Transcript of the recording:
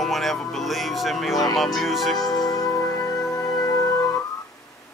One ever believes in me or my music.